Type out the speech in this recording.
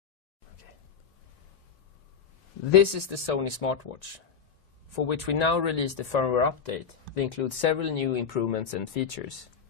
Okay. This is the Sony SmartWatch, for which we now release the firmware update that includes several new improvements and features.